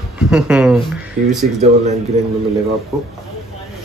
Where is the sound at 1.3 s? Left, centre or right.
Right.